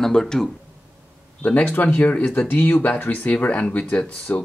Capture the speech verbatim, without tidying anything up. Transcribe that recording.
Number two. The next one here is the D U battery saver and widgets. So